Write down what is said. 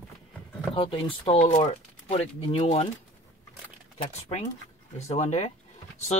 How to install or put it the new one. FlexSpring is the one there. So